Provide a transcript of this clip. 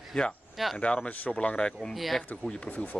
Ja, en daarom is het zo belangrijk om echt een goede profielfoto.